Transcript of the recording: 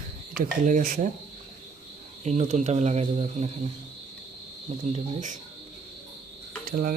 এটা খুলে গেছে, এই নতুনটা আমি লাগাই দেবো এখন এখানে, নতুন ডিভাইস এটা।